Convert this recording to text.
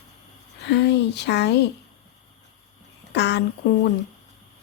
ให้ใช้ การคูณ